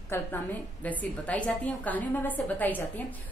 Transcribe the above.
कल्पना में वैसे बताई जाती हैं, कहानियों में वैसे बताई जाती हैं।